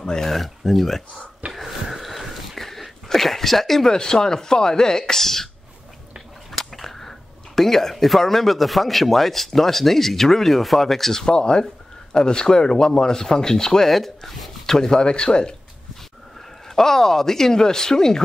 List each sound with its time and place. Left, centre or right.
0.0 s speech: left
0.3 s speech: centre
1.5 s a sound: centre
3.9 s speech: left
6.6 s speech: centre
11.1 s speech: left
13.8 s speech: centre
14.8 s speech: left
16.6 s speech: centre